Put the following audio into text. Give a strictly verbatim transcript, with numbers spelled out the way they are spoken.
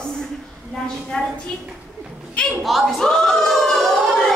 Nationality? English. Obviously.